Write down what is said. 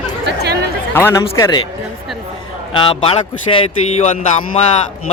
ಅಮ್ಮ, ನಮಸ್ಕಾರ ರೀ. ಭಾಳ ಖುಷಿ ಆಯಿತು ಈ ಒಂದು ಅಮ್ಮ.